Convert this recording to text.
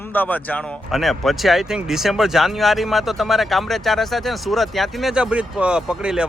અમદાવાદ જાણો. અને પછી I think December જાન્યુઆરીમાં તો તમારે કામરેજ ચાર રસ્તા છે ને સુરત, ત્યાંથી ને જ આ બ્રિજ પકડી લેવાનો.